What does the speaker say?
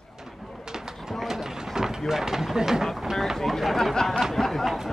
You.